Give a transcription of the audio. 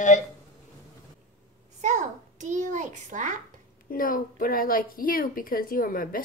So, do you like slap? No, but I like you because you are my best.